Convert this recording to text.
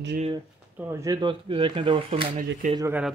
जी तो ये दोस्त देखें दोस्तों, मैंने ये केज वगैरह।